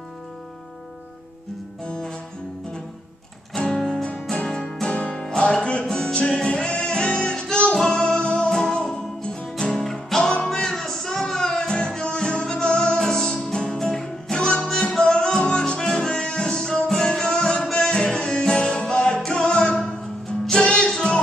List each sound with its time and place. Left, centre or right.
1.9 s music: centre
3.5 s music: centre
4.9 s music: left